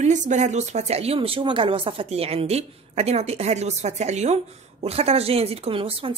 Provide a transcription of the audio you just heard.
بالنسبة لهاد الوصفة تاع اليوم ماشي هما كاع الوصفات اللي عندي، غادي نعطي هاد الوصفة تاع اليوم والخطره الجاية نزيدكم الوصفة.